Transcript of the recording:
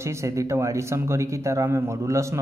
ସେ ଦୁଇଟାକୁ ଆଡ଼ିସନ୍ କରିକି ତାର ଆମେ ମଡୁଲସ୍।